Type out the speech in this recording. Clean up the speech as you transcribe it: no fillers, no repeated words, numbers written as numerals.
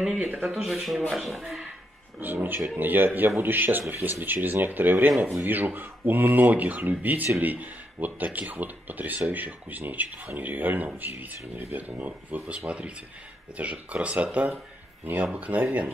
Вид. Это тоже очень важно. Замечательно. Я буду счастлив, если через некоторое время увижу у многих любителей вот таких вот потрясающих кузнечиков. Они реально удивительны, ребята. Ну, вы посмотрите, это же красота необыкновенная.